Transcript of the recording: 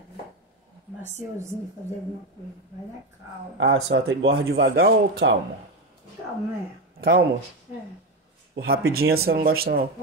Maciozinho fazer alguma coisa. Vai na calma. Ah, a senhora gosta devagar ou calma? Calma, né? Calma? É. O rapidinho a senhora não gosta não?